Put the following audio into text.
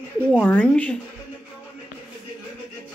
Orange.